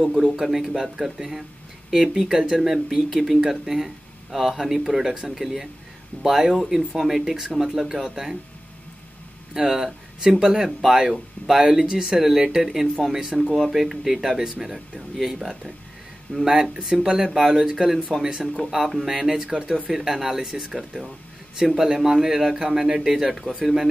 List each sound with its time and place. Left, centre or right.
0.0 s speech: centre
9.7 s speech: centre
12.2 s speech: centre
16.3 s speech: left
16.8 s speech: centre
19.9 s speech: centre